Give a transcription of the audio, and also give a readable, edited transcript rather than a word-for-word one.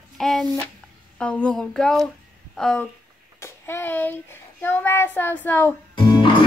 And a logo. Okay. No mess up, so.